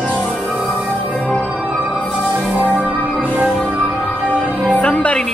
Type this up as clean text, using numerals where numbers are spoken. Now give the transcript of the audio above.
Somebody